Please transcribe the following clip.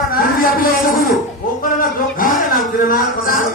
ପିଲା ଦେଖୁଛୁ। ବୋଉଙ୍କର ନା ଯୋଗ ଲାଗୁଛି ରେ ମା।